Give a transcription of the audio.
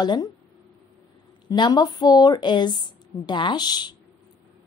Number 4 is dash.